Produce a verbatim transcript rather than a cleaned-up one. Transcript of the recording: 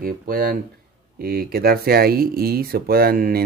Que puedan eh, quedarse ahí y se puedan.